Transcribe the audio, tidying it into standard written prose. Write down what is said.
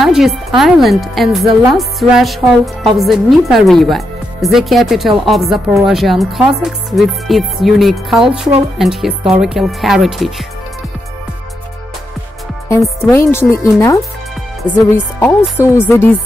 Largest island and the last threshold of the Dnieper River, the capital of Zaporozhian Cossacks with its unique cultural and historical heritage. And strangely enough, there is also the